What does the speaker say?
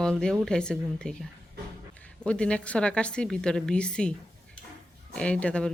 দিয়ে উঠাইছে ঘুম থেকে। ওই দিন এক ছড়া কাটছি, ভিতরে বিসি, এইটা তারপর।